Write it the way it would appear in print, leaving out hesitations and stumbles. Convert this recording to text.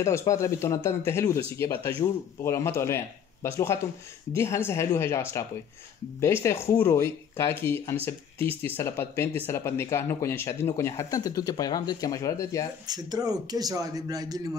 اسپہ ہتیرا be تو نان تتے ہے لُو دوسی کی اے برار تہ ژور غلام محمدو الویان، بس لُو ختم۔ دی ہنیسے ہیہ لُو ہے ژاغا اسٹاپ ہوئے۔ بیشتے خور روئے کا کی ہنیسے 30 30 سالہ پت، 35 سالہ پت نکاح نو کونیان، شادی نو کونیان، ہتیتانتے تو کیہ پیغام دیت، کیہ مشورہ دیت یا؟ ݯھترارو کیہ ژاغا دی برارگینی۔